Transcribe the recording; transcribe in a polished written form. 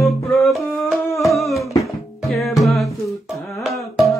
প্রভু কেবা কোথা।